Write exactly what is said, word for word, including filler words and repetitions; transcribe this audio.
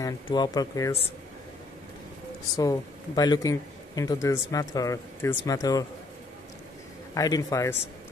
and to uppercase. So by looking into this method, this method identifies.